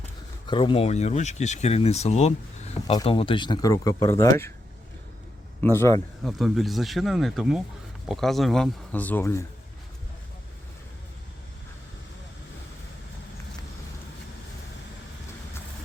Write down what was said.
Хромовані ручки, шкіряний салон, автоматична коробка передач. На жаль, автомобіль зачинений, тому показуємо вам ззовні.